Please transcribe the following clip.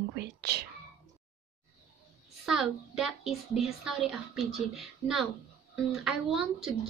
Language. So that is the history of Pidgin. Now, I want to